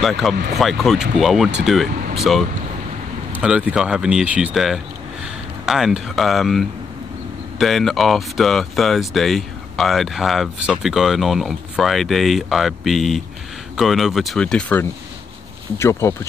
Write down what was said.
Like, I'm quite coachable. I want to do it, so I don't think I'll have any issues there. And then after Thursday, I'd have something going on. On Friday, I'd be going over to a different job.